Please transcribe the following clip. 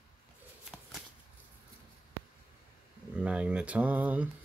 Magneton.